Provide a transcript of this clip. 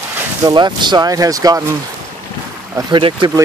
The left side has gotten predictably